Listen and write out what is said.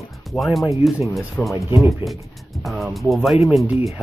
Why am I using this for my guinea pig? Well, vitamin D